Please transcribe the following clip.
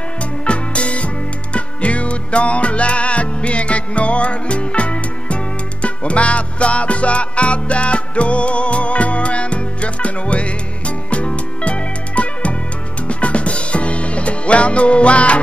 You don't like being ignored. Well, my thoughts are out that door and drifting away. Well, no, I.